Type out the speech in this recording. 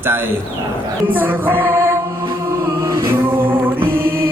ใจ จะคง อยู่ดี